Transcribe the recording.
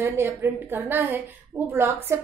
या प्रिंट करना है वो ब्लॉक।